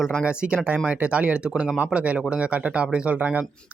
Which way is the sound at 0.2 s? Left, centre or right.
Centre.